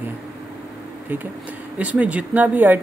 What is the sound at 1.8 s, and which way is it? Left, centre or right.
Speech, centre.